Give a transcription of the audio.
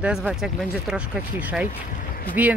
Odezwać, jak będzie troszkę ciszej. Więc